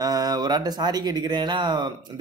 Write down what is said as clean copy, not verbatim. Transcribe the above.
ஒரு ஆட்டை சாரி கேட்டுக்கிறேன். ஏன்னா இந்த